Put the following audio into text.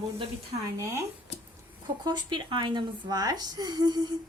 Burada bir tane kokoş bir aynamız var.